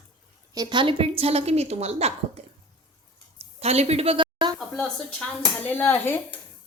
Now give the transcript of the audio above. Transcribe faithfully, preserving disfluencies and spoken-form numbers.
हे थालीपीठ झालं की मी तुम्हाला दाखवते. थालीपीठ बघा, आपलं असं छान झालेलं आहे.